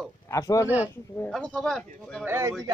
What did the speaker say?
আসো আসো আসো সবাই।